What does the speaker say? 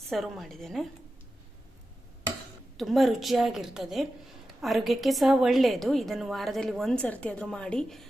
Serve ಮಾಡಿದ್ದೇನೆ. ತುಂಬ ರುಚಿಯಾಗಿರ್ತದೆ, ಆರೋಗ್ಯಕ್ಕೆ ಸಹ ಒಳ್ಳೆಯದು. ಇದನ್ನು ವಾರದಲ್ಲಿ ಒಂದು ಸರ್ತಿ ಆದರೂ ಮಾಡಿ.